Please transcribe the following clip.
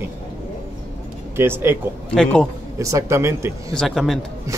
Que es eco. Eco. Exactamente. Exactamente.